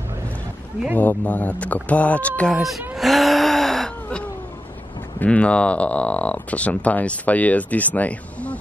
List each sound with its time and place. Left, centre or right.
0.9 s speech: centre
2.5 s speech: centre
3.0 s gasp: centre
5.2 s speech: centre